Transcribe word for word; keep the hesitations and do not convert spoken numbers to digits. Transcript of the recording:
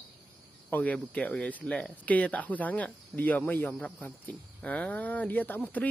Orang bukan orang Islam. Dia tak tahu sangat, dia ไม่ยอมรับความจริง Ha, dia tak mau terima.